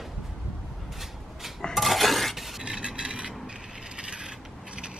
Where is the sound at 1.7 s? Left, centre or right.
Centre.